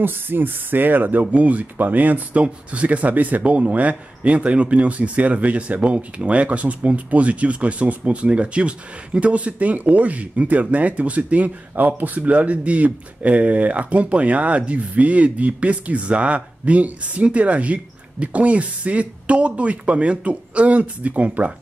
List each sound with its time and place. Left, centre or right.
0.0 s speech: right